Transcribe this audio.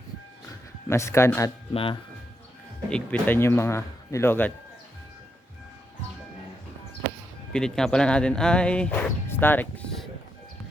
Maskan at maigpitan yung mga nilogat. Pilit nga pala natin ay Starex.